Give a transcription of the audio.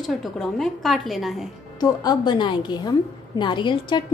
छोटे टुकड़ों में काट लेना है। तो अब बनाएंगे हम नारियल चटनी।